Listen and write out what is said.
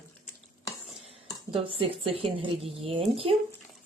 До всіх цих інгредієнтів.